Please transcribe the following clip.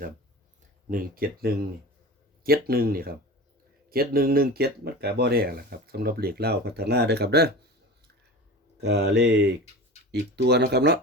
ครับ 171นี่71นี่ครับ 7117มันก็บ่ได้ล่ะครับสำหรับเลขเล่าพัฒนาเด้อครับเด้อ ก็เลขอีกตัวนะครับเนาะ